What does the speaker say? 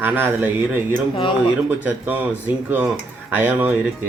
ஆனால் அதில் இரும்பு சத்தும் ஜிங்க்கும் அயனும் இருக்குது.